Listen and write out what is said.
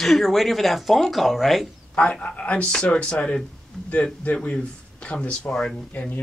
You're waiting for that phone call, right? I'm so excited that we've come this far, and you.